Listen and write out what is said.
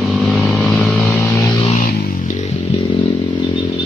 (no speech)